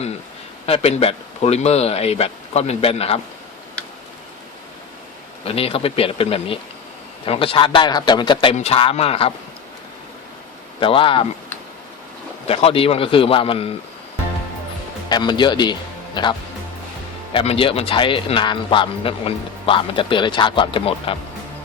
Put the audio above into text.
ให้เป็นแบตโพลิเมอร์ไอแบตก้อนเป็นแบนนะครับ ตอนนี้เขาไปเปลี่ยนเป็นแบบนี้ แต่มันก็ชาร์จได้นะครับ แต่มันจะเต็มช้ามากครับ แต่ข้อดีมันก็คือว่ามัน แอมป์มันเยอะดีนะครับ แอมป์มันเยอะมันใช้นานกว่ามันจะเตือนได้ช้ากว่ามันจะหมดครับ